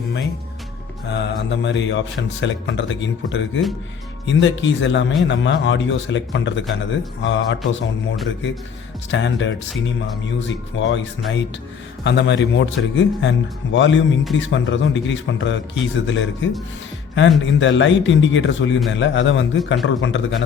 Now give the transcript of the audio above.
அந்த மாதிரி option select பண்ணுறதுக்கு இன்புட் இருக்குது. இந்த கீஸ் எல்லாமே நம்ம audio select பண்ணுறதுக்கானது. Auto sound mode இருக்குது, standard, cinema, music, voice, night அந்த மாதிரி மோட்ஸ் இருக்குது. And volume increase பண்ணுறதும் டிக்ரீஸ் பண்ணுற கீஸ் இதில் இருக்குது. அண்ட் இந்த லைட் இண்டிகேட்டர் சொல்லியிருந்தேன்ல, அதை வந்து கண்ட்ரோல் பண்ணுறதுக்கான.